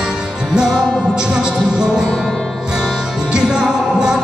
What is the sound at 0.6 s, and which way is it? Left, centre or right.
Music, centre.